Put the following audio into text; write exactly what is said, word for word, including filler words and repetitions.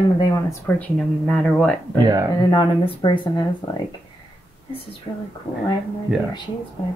They want to support you no matter what. But Yeah. an anonymous person is like, this is really cool. I have no idea Yeah. who she is, but I